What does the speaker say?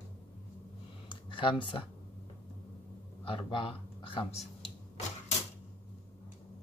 5 4 5.